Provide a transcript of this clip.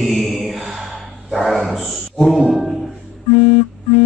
تعال نبص. قروض.